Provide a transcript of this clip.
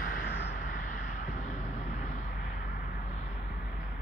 (no speech)